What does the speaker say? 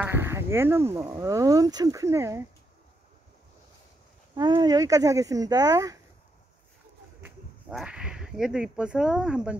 아, 얘는 뭐 엄청 크네. 아, 여기까지 하겠습니다. 와, 얘도 이뻐서 한번.